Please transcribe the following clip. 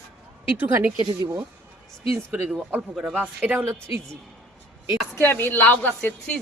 একটুখানি কেটে দিব, স্পিঞ্চ করে দিব অল্প করে, বাস। এটা হলো 3G। আজকে আমি লাউ গাছে 3।